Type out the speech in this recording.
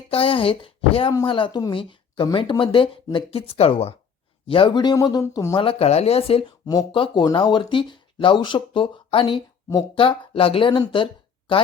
काय आहेत हे आम्हाला तुम्ही कमेंटमध्ये नक्कीच कळवा. या व्हिडिओमधून तुम्हाला कळाले असेल मोक्का कोणावरती लावू शकतो आणि मोक्का लागल्यानंतर काय.